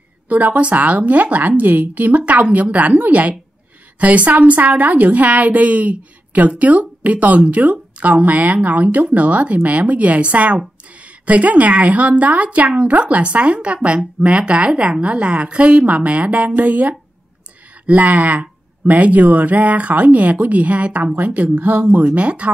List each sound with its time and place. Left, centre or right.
0.3 s a woman's voice: right